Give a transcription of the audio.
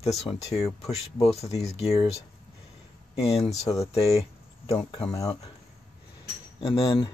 This one too, push both of these gears in so that they don't come out. And then